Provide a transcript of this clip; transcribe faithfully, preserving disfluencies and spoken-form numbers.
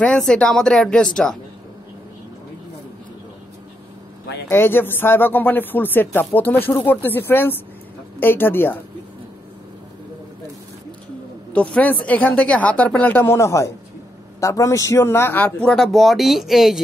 Friends, এটা আমাদের অ্যাড্রেসটা। এই যে সাইবা কোম্পানির ফুল সেটটা প্রথমে শুরু করতেছি ফ্রেন্ডস এইটা দিয়া। তো ফ্রেন্ডস, এখান থেকে হাতার প্যানেলটা মনে হয়, তারপর আমি শিওর না, আর পুরাটা বডি এই যে।